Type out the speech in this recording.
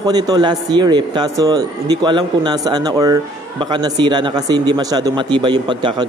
Ako nito last year eh, kaso hindi ko alam kung nasaan na or baka nasira na kasi hindi masyadong matibay yung pagkakagawa.